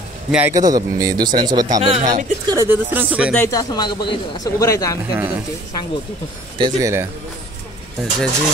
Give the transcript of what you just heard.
मी ऐकत होतो, पण मी दुसऱ्यांसोबत थांबलो. आम्ही तेच करायचो, दुसऱ्यांसोबत जायचं, असं मागं बघायचं, असं उभं राहायचं आम्ही त्यांच्या. सांग भाऊ तू. तेच गेल्या.